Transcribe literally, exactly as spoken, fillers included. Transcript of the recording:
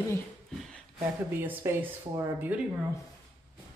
That could be a space for a beauty room.